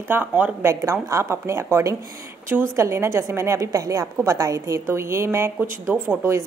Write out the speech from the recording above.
का और बैकग्राउंड आप अपने अकॉर्डिंग चूज़ कर लेना, जैसे मैंने अभी पहले आपको बताए थे। तो ये मैं कुछ दो फ़ोटो इस